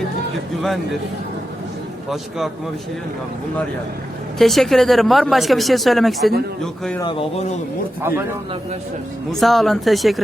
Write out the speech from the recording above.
Güvendir. Başka aklıma bir şey gelmiyor abi. Bunlar yani. Teşekkür ederim. Var mı başka bir şey söylemek istediğin? Yok hayır abi, abone olun. Murti TV. Abone olun arkadaşlar. Sağ olun, teşekkür.